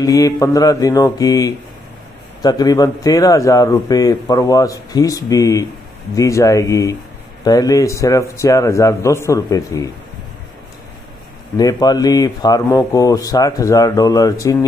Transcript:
लिए 15 दिनों की तकरीबन 13,000 रुपये प्रवास फीस भी दी जाएगी। पहले सिर्फ 4,200 रुपये थी। नेपाली फार्मों को $60,000, चीनी।